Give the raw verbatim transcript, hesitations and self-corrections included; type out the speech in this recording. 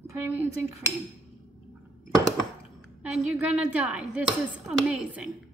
Pralines and cream. And you're gonna die. This is amazing.